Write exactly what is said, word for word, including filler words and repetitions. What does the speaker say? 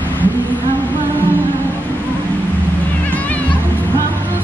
We are one.